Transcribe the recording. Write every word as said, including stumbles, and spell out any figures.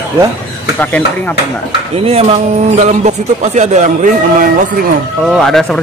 Ya. Dipakein ring apa enggak? Ini emang dalam box itu pasti ada yang ring sama yang los ring, Om. Oh, ada seperti.